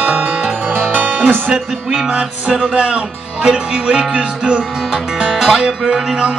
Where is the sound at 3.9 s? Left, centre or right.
Right.